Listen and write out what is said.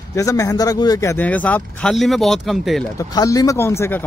जैसे महिंद्रा को ये कहते हैं कि साहब खाली में बहुत कम तेल है, तो खाली में कौन से का कम?